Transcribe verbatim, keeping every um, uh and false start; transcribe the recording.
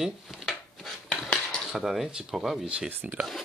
하단에 지퍼가 위치해 있습니다.